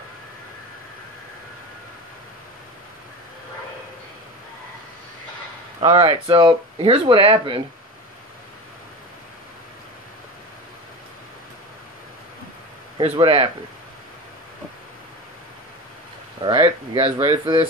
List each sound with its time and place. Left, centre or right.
5.8 s speech: right
12.9 s speech: right
16.3 s speech: centre